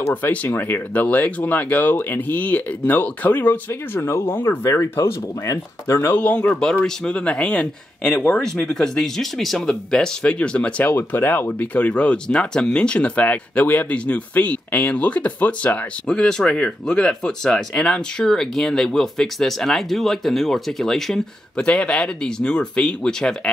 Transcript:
We're facing right here. The legs will not go, and Cody Rhodes figures are no longer very posable, man. They're no longer buttery smooth in the hand, and it worries me because these used to be some of the best figures that Mattel would put out would be Cody Rhodes, not to mention the fact that we have these new feet, and look at the foot size. Look at this right here. Look at that foot size, and I'm sure, again, they will fix this, and I do like the new articulation, but they have added these newer feet, which have